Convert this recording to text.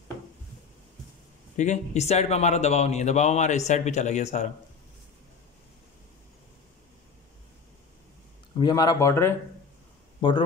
ठीक है, इस साइड पे हमारा दबाव नहीं है, दबाव हमारा इस साइड पे चला गया सारा। अब ये हमारा बॉर्डर है, बॉर्डर।